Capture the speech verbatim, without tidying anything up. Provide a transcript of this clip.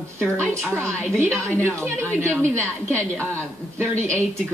Through, I tried. Uh, the, you know, I know, you can't even give me that, can you? Uh, thirty-eight degrees.